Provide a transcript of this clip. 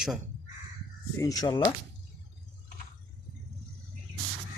ইনশাল্লাহ।